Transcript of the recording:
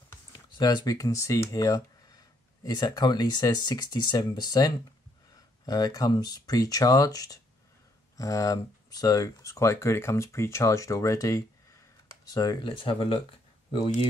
So as we can see here, it currently says 67%. It comes pre-charged, so it's quite good. It comes pre-charged already. So let's have a look. We'll use